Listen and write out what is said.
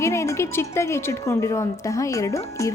ಇದಕ್ಕೆ ಚಿಕ್ಕದಾಗಿ ಹೆಚ್ಚಿಟ್ಕೊಂಡಿರುವಂತಹ 2.